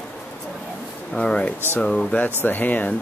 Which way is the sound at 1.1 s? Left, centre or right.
Centre.